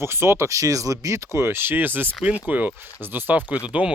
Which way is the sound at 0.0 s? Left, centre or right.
Right.